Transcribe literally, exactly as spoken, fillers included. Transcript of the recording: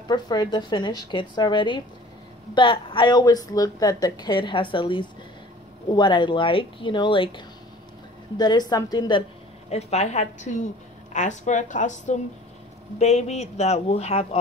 Prefer the finished kits already, but I always look that the kit has at least what I like, you know, like that is something that if I had to ask for a custom baby that will have all.